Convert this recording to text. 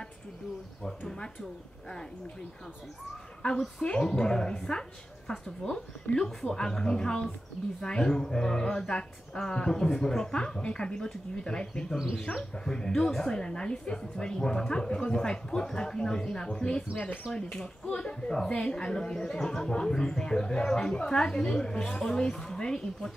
To do tomato in greenhouses? I would say do your research first of all. Look for a greenhouse design that is proper and can be able to give you the right ventilation. Do soil analysis. It's very important because if I put a greenhouse in a place where the soil is not good, then I'll not be able to get anything from there. And thirdly, it's always very important.